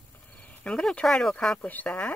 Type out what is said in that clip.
I'm going to try to accomplish that.